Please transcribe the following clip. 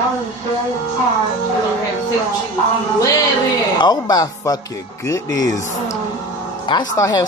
Having sex when she was 11. Oh my fucking goodness. I started having